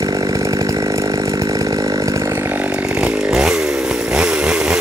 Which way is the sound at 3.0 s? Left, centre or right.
Centre.